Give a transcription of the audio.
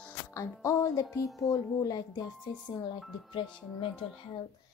And all the people who like they are facing like depression, mental health.